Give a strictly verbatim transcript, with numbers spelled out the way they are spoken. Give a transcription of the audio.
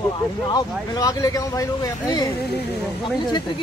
आओ मिलवा के लेके आओ भाई लोग अपनी अपने क्षेत्र की।